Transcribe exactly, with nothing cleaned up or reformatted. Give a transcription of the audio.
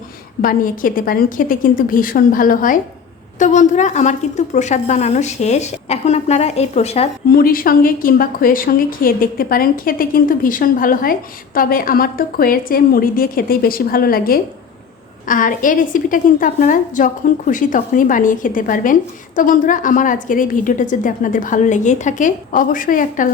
বানিয়ে খেতে পারেন, খেতে কিন্তু ভীষণ ভালো হয়। তো বন্ধুরা, আমার কিন্তু প্রসাদ বানানো শেষ। এখন আপনারা এই প্রসাদ মুড়ির সঙ্গে কিংবা খইয়ের সঙ্গে খেয়ে দেখতে পারেন, খেতে কিন্তু ভীষণ ভালো হয়। তবে আমার তো খইয়ের চেয়ে মুড়ি দিয়ে খেতেই বেশি ভালো লাগে। আর এই রেসিপিটা কিন্তু আপনারা যখন খুশি তখনই বানিয়ে খেতে পারবেন। তো বন্ধুরা, আমার আজকের এই ভিডিওটা যদি আপনাদের ভালো লেগেই থাকে অবশ্যই একটা